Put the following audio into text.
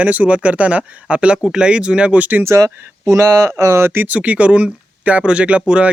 सुरुवात करताना आपल्याला कुठल्याही जुन्या गोष्टींचं पुन्हा तीच चुकी करून त्या प्रोजेक्टला पुन्हा.